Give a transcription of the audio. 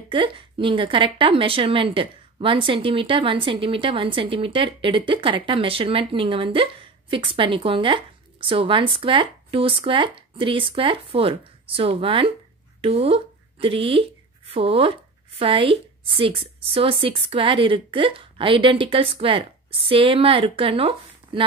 நீங்கள் கரெக்டாக measurement 1 centimetre 1 centimetre 1 centimetre எடுத்து கரெக்டாக மெஷர்மெண்ட் நீங்கள் வந்து ஃபிக்ஸ் பண்ணிக்கோங்க. So 1 square, 2 square, 3 square, 4. So 1 2 3 4 5 6. So 6 square இருக்குது. ஐடென்டிக்கல் ஸ்கொயர் சேமாக இருக்கணும்.